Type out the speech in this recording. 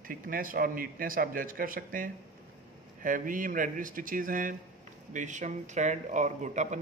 Thickness और neatness आप जज कर सकते हैं। Heavy embroidery stitches हैं, रेशम थ्रेड और गोटापन।